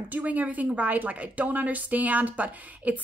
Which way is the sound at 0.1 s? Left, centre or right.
Right.